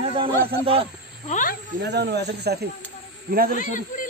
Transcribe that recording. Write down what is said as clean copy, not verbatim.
भिनाजु आउनु भएको छ नि त, भिनाजु आउनु भएको छ नि त साथी, भिनाजुले छोरी।